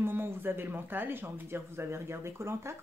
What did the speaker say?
Moment où vous avez le mental, et j'ai envie de dire vous avez regardé Koh-Lanta.